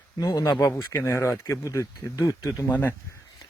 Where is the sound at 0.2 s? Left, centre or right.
Left.